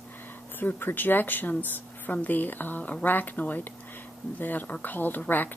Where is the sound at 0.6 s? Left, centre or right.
Left.